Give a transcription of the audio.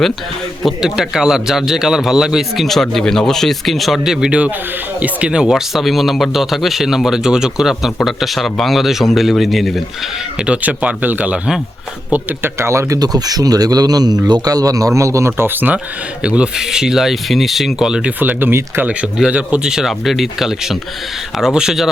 প্রত্যেকটা কালার, যার যে কালার ভালো লাগবে স্ক্রিনশট দিবেন। অবশ্যই স্ক্রিনশট দিয়ে ভিডিও স্ক্রিনে WhatsApp imo number দেওয়া থাকবে, সেই নাম্বারে যোগাযোগ করে আপনার প্রোডাক্টটা সারা বাংলাদেশ হোম ডেলিভারি নিয়ে নেবেন। এটা হচ্ছে পার্পেল কালার। হ্যাঁ, প্রত্যেকটা কালার কিন্তু খুব সুন্দর। এগুলো কোনো লোকাল বা নর্মাল কোনো টপস না, এগুলো সেলাই, ফিনিশিং, কোয়ালিটিফুল, একদম Eid collection, 2025-এর update Eid collection. আর অবশ্যই যারা